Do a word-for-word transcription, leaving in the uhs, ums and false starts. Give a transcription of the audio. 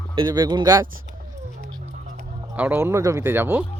এই যে বেগুন গাছ, আমরা অন্য জমিতে যাব।